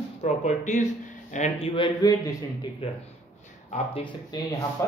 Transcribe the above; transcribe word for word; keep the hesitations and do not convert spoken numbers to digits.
Properties and evaluate this integral. आप देख सकते हैं यहाँ पर।